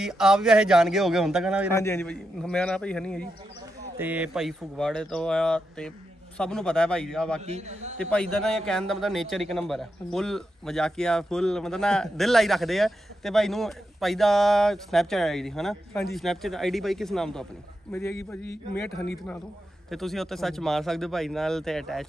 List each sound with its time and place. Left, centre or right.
0.0 s a man's voice: centre
1.7 s a man's voice: centre
7.4 s a man's voice: centre
8.0 s a man's voice: centre
19.9 s a man's voice: centre